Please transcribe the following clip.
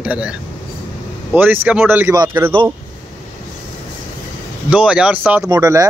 है। और इसके मॉडल की बात करें तो 2007 मॉडल है।